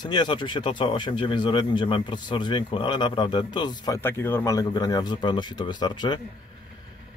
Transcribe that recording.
Nie jest oczywiście to co 8901, gdzie mamy procesor dźwięku, ale naprawdę do takiego normalnego grania w zupełności to wystarczy.